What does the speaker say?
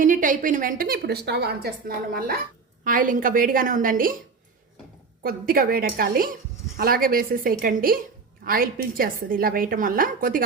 Minute అయిపోయిన వెంటనే ఇప్పుడు స్టవ్ ఆన్ చేస్తున్నాను. మళ్ళీ ఆయిల్ ఇంకా వేడిగానే ఉందండి, కొద్దిగా వేడెక్కాలి. అలాగే వేసేసేయకండి, ఆయిల్ పీల్చేస్తుంది ఇలా వేయటం వల్ల. కొద్దిగా.